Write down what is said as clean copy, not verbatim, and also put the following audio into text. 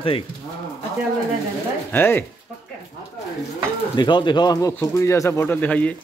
है। दिखाओ दिखाओ हमको खुकुरी जैसा बोतल दिखाइए।